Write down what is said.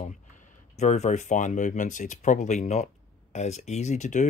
On. Very, very fine movements. It's probably not as easy to do.